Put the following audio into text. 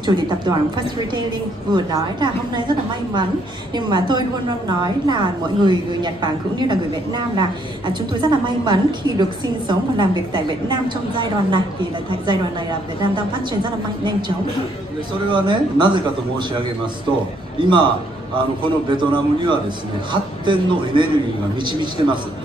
Chủ tịch tập đoàn First Retailing vừa nói là hôm nay rất là may mắn, nhưng mà tôi luôn luôn nói là mọi người, người Nhật Bản cũng như là người Việt Nam là chúng tôi rất là may mắn khi được sinh sống và làm việc tại Việt Nam trong giai đoạn này, thì là giai đoạn này là Việt Nam đang phát triển rất là mạnh, nhanh chóng. でそれはね、なぜかと申し上げますと、今このベトナムにはですね、発展のエネルギーが満ち満ちてます。